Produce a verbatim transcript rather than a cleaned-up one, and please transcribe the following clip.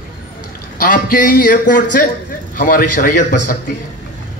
आपके ही एक वोट से हमारी शरीयत बच सकती है।